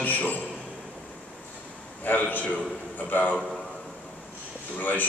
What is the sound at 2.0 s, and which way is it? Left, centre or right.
A man's voice, left.